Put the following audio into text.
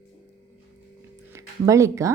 ಬಳಿಕ.